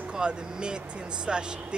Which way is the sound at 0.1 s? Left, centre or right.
Centre.